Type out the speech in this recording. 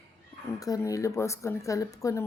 ఇంకా నీళ్ళు పోసుకొని కలుపుకొని.